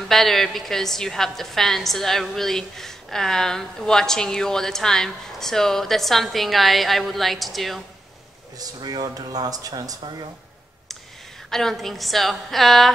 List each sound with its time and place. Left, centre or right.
0.1 s a woman's voice: centre
8.5 s speech: right
11.5 s a woman's voice: centre